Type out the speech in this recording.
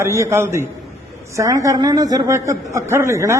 رہی ہے کل دی۔ سائن کرنے نیں، صرف اک اکھر لکھنا۔